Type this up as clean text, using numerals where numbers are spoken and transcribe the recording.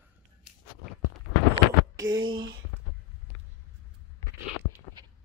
Oke.